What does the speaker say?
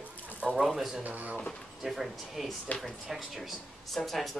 Aromas in the room, different tastes, different textures. Sometimes the